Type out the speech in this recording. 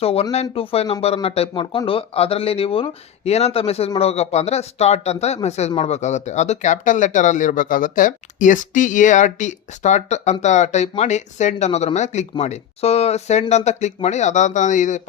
So 1925 ನಂಬರನ್ನು type ಮಾಡಿಕೊಂಡು ಅದರಲ್ಲಿ ನೀವು ಏನಂತ ಮೆಸೇಜ್ ಮಾಡಬೇಕಪ್ಪ ಅಂದರೆ ಸ್ಟಾರ್ಟ್ ಅಂತ ಮೆಸೇಜ್ ಮಾಡಬೇಕಾಗುತ್ತೆ. ಅದು ಕ್ಯಾಪಿಟಲ್ ಲೆಟರಲ್ಲಿ ಇರಬೇಕಾಗುತ್ತೆ. START start ಅಂತ ಟೈಪ್ ಮಾಡಿ ಸೆಂಡ್ ಅನ್ನೋದ್ರ ಮೇಲೆ ಕ್ಲಿಕ್ ಮಾಡಿ. ಸೊ ಸೆಂಡ್ ಅಂತ ಕ್ಲಿಕ್ ಮಾಡಿ. ಅದಾದ ಇದು.